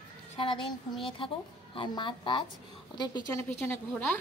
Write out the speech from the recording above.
সারাদিন ঘুমিয়ে থাকুক, আর মার কাজ ওদের পিছনে পিছনে ঘোরা।